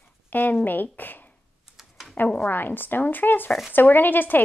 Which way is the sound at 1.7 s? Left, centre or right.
Centre.